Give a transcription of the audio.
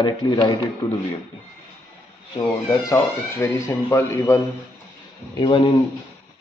Directly write it to the VFD. So that's how it's very simple. Even in